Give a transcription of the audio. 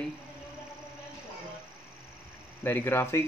Dari grafik